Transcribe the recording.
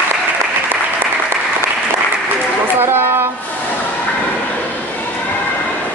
Go, Sara.